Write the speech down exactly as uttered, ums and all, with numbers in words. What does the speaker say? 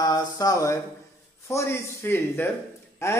Sower for his field.